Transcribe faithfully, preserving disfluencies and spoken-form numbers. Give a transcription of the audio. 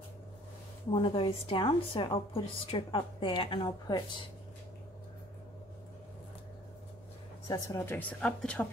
one of those down. So I'll put a strip up there and I'll put, so that's what I'll do. So up the top.